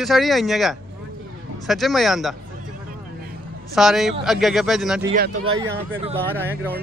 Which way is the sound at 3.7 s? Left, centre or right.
Centre.